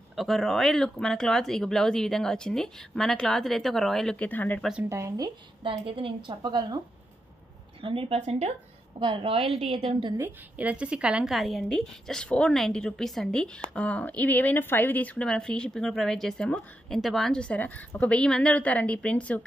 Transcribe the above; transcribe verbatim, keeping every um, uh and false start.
ఒక royal look మన cloth. ఇక బ్లౌజ్ ఈ విధంగా వచ్చింది. మన క్లాత్లు అయితే ఒక రాయల్ లుక్ అయితే హండ్రెడ్ పర్సెంట్ ఉంటాయండి. దానికైతే నేను చెప్పగలను, హండ్రెడ్ పర్సెంట్ ఒక రాయల్టీ అయితే ఉంటుంది. ఇది వచ్చేసి కలంకారీ అండి. Just four ninety rupees అండి. ఇవి ఏవైనా ఫైవ్ తీసుకుంటే మనం ఫ్రీ షిప్పింగ్ కూడా ప్రొవైడ్ చేసాము. ఎంత బాగుంది చూసారా? ఒక వెయ్యి మంది అడుగుతారండి ఈ ప్రింట్స్.